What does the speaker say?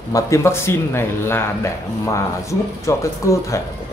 Mà tiêm vaccine này là để mà giúp cho cái cơ thể của